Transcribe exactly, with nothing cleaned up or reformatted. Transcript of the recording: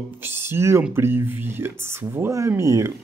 Всем привет! С вами